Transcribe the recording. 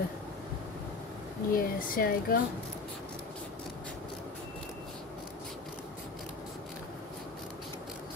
ये ऐसे आएगा।